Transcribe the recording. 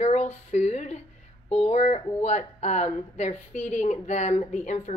Food or what they're feeding them, the information.